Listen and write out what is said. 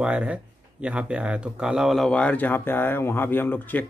Wire है यहाँ पे आया, तो काला वाला वायर जहाँ पे आया है वहाँ भी हम लोग चेक।